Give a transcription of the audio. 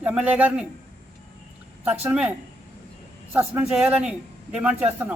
MLA గారిని తక్షణమే suspend చేయాలని డిమాండ్ చేస్తున్నాం.